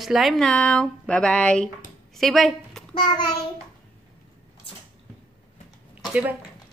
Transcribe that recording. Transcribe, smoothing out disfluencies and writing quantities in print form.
Slime now. Bye-bye. Say bye. Bye-bye. Say bye.